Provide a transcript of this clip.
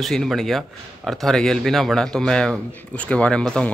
Scene बन गया और थारे गेल भी ना बना, तो मैं उसके बारे में बताऊंगा।